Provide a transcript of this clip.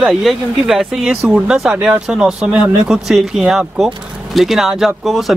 आई है, क्योंकि वैसे ये सूट ना 850-900 में हमने खुद सेल किए हैं आपको, लेकिन आज आपको वो।